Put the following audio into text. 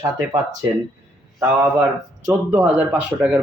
সাথে পাচ্ছেন, তাও আবার 14,500 টাকার।